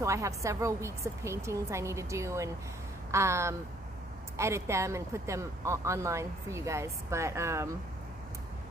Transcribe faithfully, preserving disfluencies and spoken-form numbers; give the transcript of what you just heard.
So I have several weeks of paintings I need to do and um, edit them and put them online for you guys. But um,